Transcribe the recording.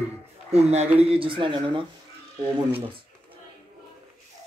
ہن میں جیہڑی چیز دسنا چاہندا نا، اوہ مینوں دس۔